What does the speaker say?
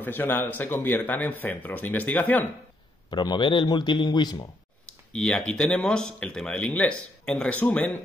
Profesional se conviertan en centros de investigación. Promover el multilingüismo. Y aquí tenemos el tema del inglés. En resumen,